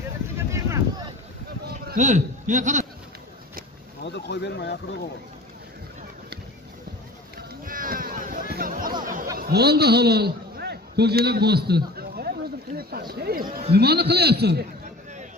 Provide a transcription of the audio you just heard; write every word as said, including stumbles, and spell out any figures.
Hey, menga qara. Hozir qo'yib berma, yaqinroq ol. Bo'ldi, halol. Ko'kjelak bosdi. Nimani qilyapsan?